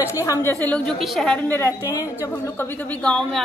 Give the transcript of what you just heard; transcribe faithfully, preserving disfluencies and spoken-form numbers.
Specially हम जैसे लोग जो कि शहर में रहते हैं, जब हम लोग कभी कभी गांव में।